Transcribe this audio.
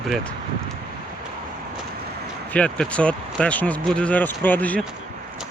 Гібрид. Fiat 500 теж у нас буде зараз в продажі.